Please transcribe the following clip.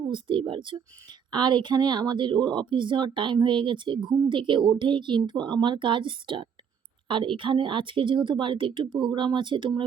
বুঝতেই পারছো। আর এখানে আমাদের ওর অফিস যাওয়ার টাইম হয়ে গেছে। ঘুম থেকে উঠেই কিন্তু আমার কাজ স্টার্ট। আর এখানে আজকে যেহেতু বাড়িতে একটু প্রোগ্রাম আছে, তোমরা।